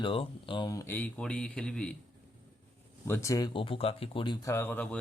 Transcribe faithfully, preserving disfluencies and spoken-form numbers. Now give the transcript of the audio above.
উম, এই কড়ি খেলবি? বলছে অপু কাকে কড়ি খেলার কথা বলে।